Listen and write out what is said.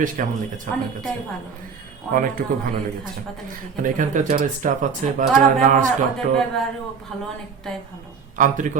বেশ কেমন লেগেছে আপনার কাছে? অনেকটাই ভালো। অনেকটুকু ভালো লেগেছে। হাসপাতালে থেকে মানে এখানকার যারা স্টাফ আছে বা যারা নার্স, ডক্টর, ব্যবহারও ভালো, অনেকটাই ভালো। আন্তরিক।